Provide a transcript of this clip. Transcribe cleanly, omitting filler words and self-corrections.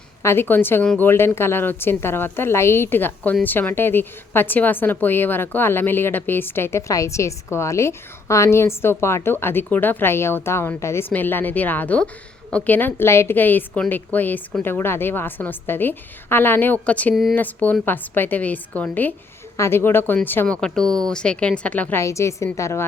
అది కొంచెం golden colour వచ్చిన తర్వాత లైట్గా కొంచెం అంటే అది పచ్చివాసన పోయే వరకు అల్లం ఎల్లిగడ్డ పేస్ట్ అయితే ఫ్రై చేసుకోవాలి. ఆనియన్స్తో పాటు అది కూడా ఫ్రై అవుతూ ఉంటుంది, స్మెల్ అనేది రాదు. ఓకేనా? లైట్గా వేసుకోండి, ఎక్కువ వేసుకుంటే కూడా అదే వాసన వస్తుంది. అలానే ఒక చిన్న స్పూన్ పసుపు అయితే వేసుకోండి. అది కూడా కొంచెం ఒక 2 సెకండ్స్ అట్లా ఫ్రై చేసిన తర్వాత.